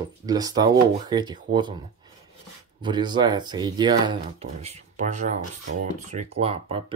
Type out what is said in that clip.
Для столовых этих, вот он, вырезается идеально, то есть, пожалуйста, вот свекла.